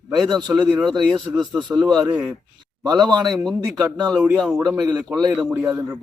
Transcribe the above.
வேதம் சொல்லுது, என்னிடத்துல இயேசு கிறிஸ்து சொல்லுவாரு, பலவானை முந்தி கட்டினால் ஒழிய அவன் உடைமைகளை கொள்ளையிட முடியாது என்று.